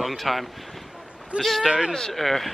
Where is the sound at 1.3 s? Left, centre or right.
Right.